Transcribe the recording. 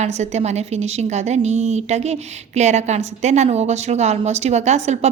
ಕಾಣಿಸುತ್ತೆ. ಮನೆ ಫಿನಿಶಿಂಗ್ ಆದರೆ ನೀಟಾಗಿ ಕ್ಲಿಯರಾಗಿ ಕಾಣಿಸುತ್ತೆ. ನಾನು ಹೋಗೋಷ್ಟ್ರೊಳಗೆ ಆಲ್ಮೋಸ್ಟ್ ಇವಾಗ ಸ್ವಲ್ಪ.